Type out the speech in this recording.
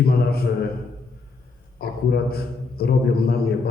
Malarze akurat robią na mnie.